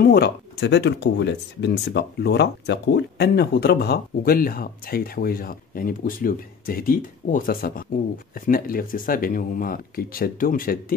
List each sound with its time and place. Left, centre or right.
0.0 s speech: left